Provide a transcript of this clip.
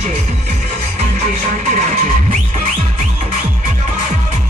DJ Shanti Raju.